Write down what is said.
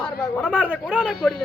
மனமார்ந்த கொடான கோடி.